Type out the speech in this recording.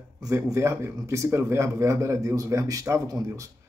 O verbo, no princípio era o verbo, o verbo era Deus, o verbo estava com Deus.